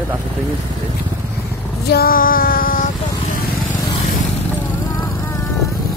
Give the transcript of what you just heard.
Tak syutingin sih. Ya.